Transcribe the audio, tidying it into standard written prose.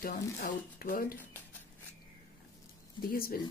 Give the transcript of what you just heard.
Turned outward. These will